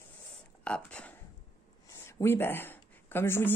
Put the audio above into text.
Hop. Oui, bah, comme je vous